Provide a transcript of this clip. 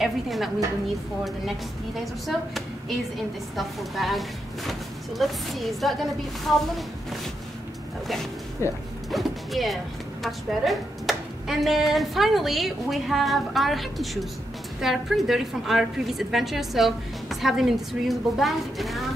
Everything that we will need for the next 3 days or so is in this duffel bag. So let's see, is that gonna be a problem? Okay. Yeah. Yeah, much better. And then finally, we have our hiking shoes. They're pretty dirty from our previous adventure, so just have them in this reusable bag. And now